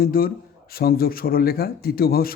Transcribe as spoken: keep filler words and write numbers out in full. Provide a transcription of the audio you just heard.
বিন্দুর সংযোগ সরলরেখা, তৃতীয় বাহু।